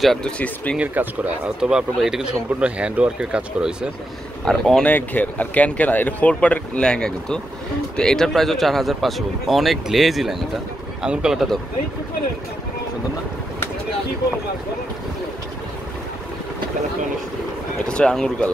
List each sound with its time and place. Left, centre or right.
0.0 s speech: centre
0.7 s speech: centre
4.5 s speech: centre
4.8 s speech: left; by 11.4 s centre
17.8 s speech: centre